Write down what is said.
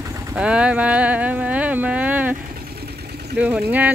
ไปมามามา ดูผลงาน